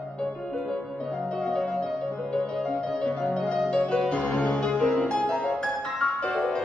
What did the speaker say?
(no speech)